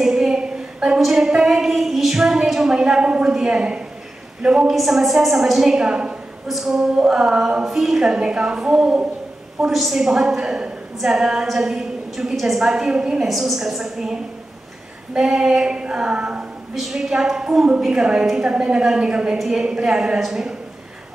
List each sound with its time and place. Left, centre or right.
0.0 s a sound: centre
4.4 s a woman's voice: centre
5.9 s a woman's voice: centre
6.4 s a woman's voice: centre
9.7 s a woman's voice: centre
13.2 s a woman's voice: centre; by 16.4 s right
16.9 s a woman's voice: centre
19.3 s a woman's voice: centre
19.6 s a woman's voice: centre
20.2 s a woman's voice: centre